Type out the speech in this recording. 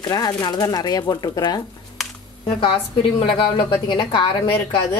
அதனால தான் நிறையா போட்டிருக்கிறேன். காஷ்மீரி மிளகாவில் பார்த்தீங்கன்னா காரமே இருக்காது.